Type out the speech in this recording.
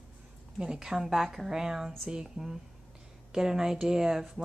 I'm going to come back around so you can get an idea of